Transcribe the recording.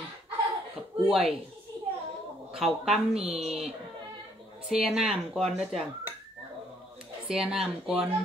กับกล้วย ข้าวก่ำนี่แช่น้ำก่อนเด้อจ้ะ แช่น้ำก่อน